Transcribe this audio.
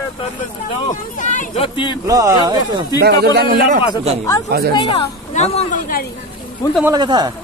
ल हजुर जानुहुन्न र? हजुर। कुन त मलाई के थाहा।